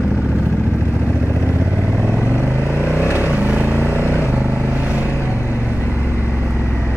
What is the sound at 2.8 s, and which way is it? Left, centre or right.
Vehicle, right.